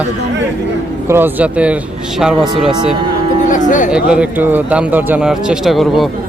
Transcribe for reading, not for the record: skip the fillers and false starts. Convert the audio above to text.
Cross জাতের ষাঁড় বাছুর আছে, এগুলোর একটু দাম দর জানার চেষ্টা করব।